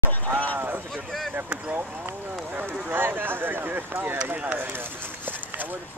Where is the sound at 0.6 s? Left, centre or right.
Right.